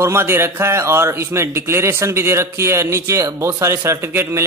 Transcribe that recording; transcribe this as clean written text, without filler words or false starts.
दे रखा है और इसमें डिक्लेरेशन भी दे रखी है। नीचे बहुत सारे सर्टिफिकेट मिले।